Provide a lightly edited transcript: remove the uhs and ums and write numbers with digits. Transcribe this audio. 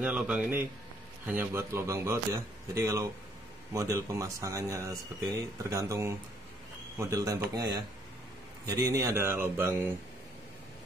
Lubang ini hanya buat lubang baut ya. Jadi kalau model pemasangannya seperti ini tergantung model temboknya ya. Jadi ini ada lubang.